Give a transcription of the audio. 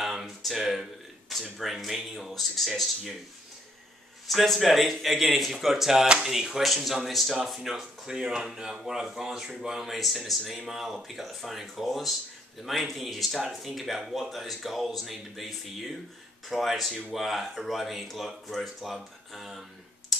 To bring meaning or success to you. So that's about it. Again, if you've got any questions on this stuff, you're not clear on what I've gone through, by all means send us an email or pick up the phone and call us. But the main thing is you start to think about what those goals need to be for you prior to arriving at Growth Club.